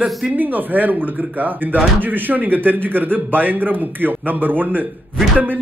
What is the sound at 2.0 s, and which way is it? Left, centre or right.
Speech, right.